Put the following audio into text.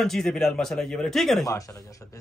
चीज है बिलाल माशाल्लाह ये वाले, ठीक है ना। माशाल्लाह।